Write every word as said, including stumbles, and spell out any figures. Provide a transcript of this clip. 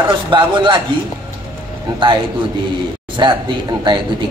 Harus bangun lagi, entah itu di Srati, entah itu di